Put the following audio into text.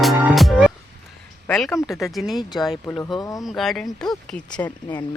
Welcome to the Jini joyful home garden to kitchen. నేను.